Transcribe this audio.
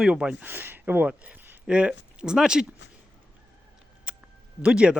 Ну, баню. Вот. Значить, до діда.